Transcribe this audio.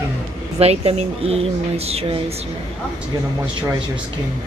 Vitamin E moisturizer. It's gonna moisturize your skin.